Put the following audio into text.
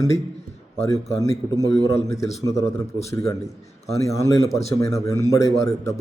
వారి యొక్క అన్ని కుటుంబ వివరాలన్నీ తెలుసుకున్న తర్వాతనే ప్రొసీడ్ కండి. కానీ ఆన్లైన్లో పరిచయమైన వెంబడే వారి డబ్బులు.